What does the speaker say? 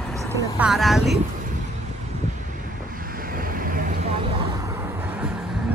Isso aqui não é parar ali.